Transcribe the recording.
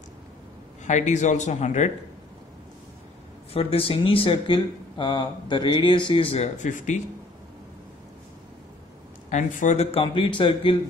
Height is also 100. For the semicircle, the radius is 50, and for the complete circle,